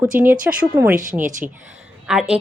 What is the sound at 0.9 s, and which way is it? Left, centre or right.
Speech, right.